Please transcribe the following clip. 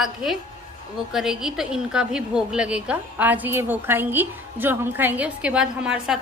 आगे वो करेगी तो इनका भी भोग लगेगा। आज ये वो खाएंगी जो हम खाएंगे, उसके बाद हमारे साथ।